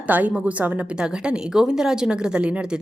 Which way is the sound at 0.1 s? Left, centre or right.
Right.